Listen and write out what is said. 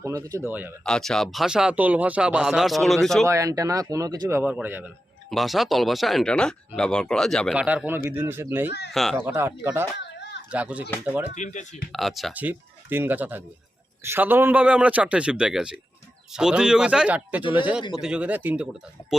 কোনো কিছু দেওয়া যাবে না। আচ্ছা, ভাষা, তোল ভাষা বা আদার্স কোনো কিছু বা অ্যান্টেনা কোনো কিছু ব্যবহার করা যাবে না। ভাষা, তলভাষা, অ্যান্টেনা ব্যবহার করা যাবে না। কাটার কোনো বিধিনিষেধ নেই। হ্যাঁ। 6 কাটা 8 কাটা যা খুশি খেলতে পারে। আচ্ছা, ছিপ 3 গাছা থাকবে। সাধারণভাবে আমরা 4টে ছিপ দেখেছি, প্রতিযোগিতায়? 4টে চলেছে, প্রতিযোগিতায় 3টে করে থাকবে।